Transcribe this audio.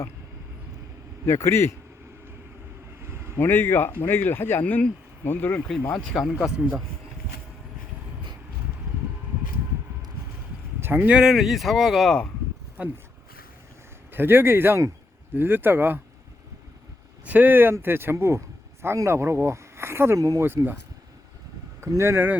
이제 그리 모내기를 하지 않는 논들은 그리 많지가 않은 것 같습니다. 작년에는 이 사과가 한 100여 개 이상 열렸다가 새한테 전부 싹 나버리고 하나도 못 먹었습니다. 금년에는